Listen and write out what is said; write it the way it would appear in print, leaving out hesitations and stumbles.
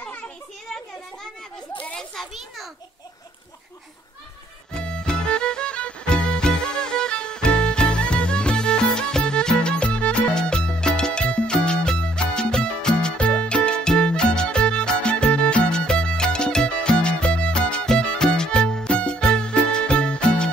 San Isidro, que vengan a visitar el Sabino.